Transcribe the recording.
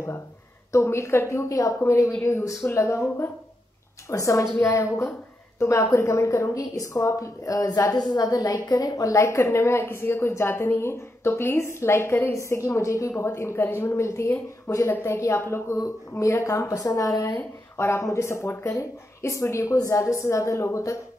होगा। तो उम्मीद करती हूँ कि आपको मेरे वीडियो यूजफुल लगा होगा और समझ भी आया होगा। तो मैं आपको रिकमेंड करूंगी इसको आप ज़्यादा से ज़्यादा लाइक करें, और लाइक करने में किसी का कुछ जाता नहीं है, तो प्लीज़ लाइक करें, जिससे कि मुझे भी बहुत इंकरेजमेंट मिलती है। मुझे लगता है कि आप लोग को मेरा काम पसंद आ रहा है और आप मुझे सपोर्ट करें। इस वीडियो को ज़्यादा से ज़्यादा लोगों तक।